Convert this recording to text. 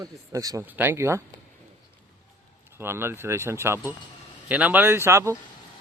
Next month. Thank you. So అన్నది ration shop. ఏ number అది shop?